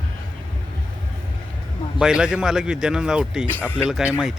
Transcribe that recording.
बैलाचे मालक विद्यानंद आवटी, आपल्याला काय माहिती?